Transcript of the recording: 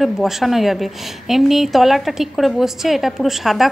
বসানো যাবে। এমনি তলাটা ঠিক করে বসছে, এটা পুরো সাদা।